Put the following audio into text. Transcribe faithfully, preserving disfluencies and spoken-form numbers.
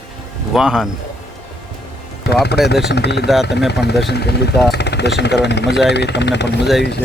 વાહન. તો આપણે દર્શન કરી લીધા, તમે પણ દર્શન કરી લીધા. દર્શન કરવાની મજા આવી, તમને પણ મજા આવી છે.